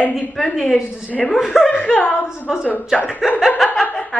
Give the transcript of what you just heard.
En die punt die heeft ze dus helemaal weggehaald. Dus het was zo tjak.